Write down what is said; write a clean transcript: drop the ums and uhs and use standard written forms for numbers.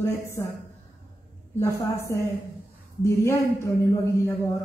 La fase di rientro nei luoghi di lavoro.